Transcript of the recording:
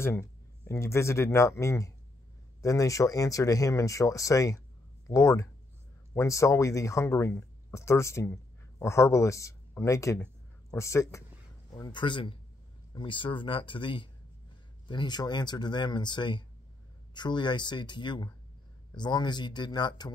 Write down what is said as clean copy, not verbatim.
And ye visited not me. Then they shall answer to him and shall say, Lord, when saw we thee hungering, or thirsting, or harborless, or naked, or sick, or in prison, and we served not to thee? Then he shall answer to them and say, Truly I say to you, as long as ye did not to